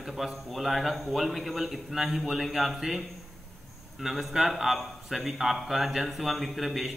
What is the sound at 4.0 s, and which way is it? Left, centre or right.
A man's voice, centre.